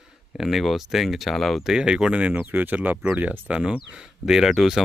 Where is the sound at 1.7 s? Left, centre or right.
Centre.